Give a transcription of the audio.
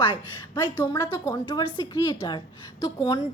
পায়। ভাই, তোমরা তো কন্ট্রোভার্সি ক্রিয়েটার, তো।